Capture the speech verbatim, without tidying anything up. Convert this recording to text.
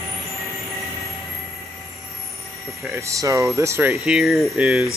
Okay, so this right here is